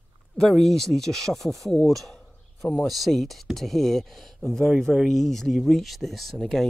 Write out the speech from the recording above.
Very easily just shuffle forward from my seat to here and very, very easily reach this. And again,